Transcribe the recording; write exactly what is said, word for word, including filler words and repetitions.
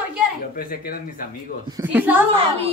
Yo pensé que eran mis amigos. Sí, somos.